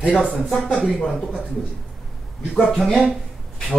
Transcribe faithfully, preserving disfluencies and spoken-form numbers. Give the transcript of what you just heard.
대각선 싹 다 그린 거랑 똑같은 거지. 육각형의.